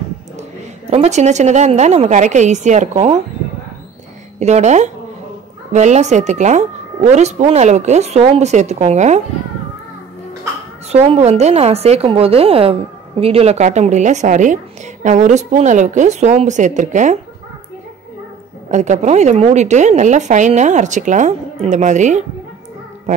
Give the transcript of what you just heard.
ரொம்ப சின்ன சின்னதாக இருந்தால் நமக்கு அரைக்க ஈஸியாக இருக்கும். இதோட வெல்லம் சேர்த்துக்கலாம். ஒரு ஸ்பூன் அளவுக்கு சோம்பு சேர்த்துக்கோங்க. சோம்பு வந்து நான் சேர்க்கும்போது வீடியோவில் காட்ட முடியல, சாரி. நான் ஒரு ஸ்பூன் அளவுக்கு சோம்பு சேர்த்துருக்கேன். அதுக்கப்புறம் இதை மூடிட்டு நல்லா ஃபைனாக அரைச்சிக்கலாம். இந்த மாதிரி.